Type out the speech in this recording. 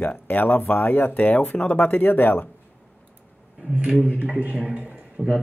Ela vai até o final da bateria dela. As luzes aqui que eu tinha usado.